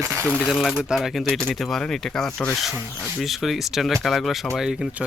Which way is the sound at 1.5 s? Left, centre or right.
Centre.